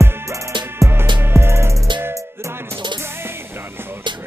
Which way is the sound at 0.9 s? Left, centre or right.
Right.